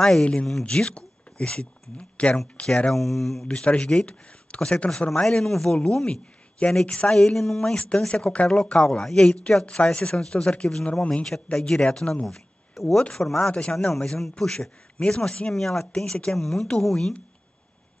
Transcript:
Ele num disco, esse que era um do Storage Gateway, tu consegue transformar ele num volume e anexar ele numa instância qualquer local lá. E aí tu já sai acessando os teus arquivos normalmente, daí direto na nuvem. O outro formato é assim, ó, não, mas puxa, mesmo assim a minha latência aqui é muito ruim.